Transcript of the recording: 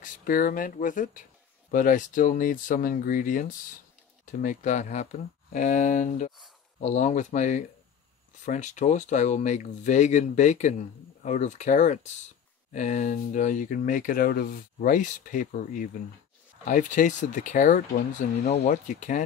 Experiment with it, but I still need some ingredients to make that happen. And along with my French toast, I will make vegan bacon out of carrots. And you can make it out of rice paper even. I've tasted the carrot ones, and you know what? You can't